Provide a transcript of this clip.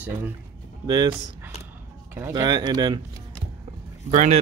This, Can I get that, and then Brandon.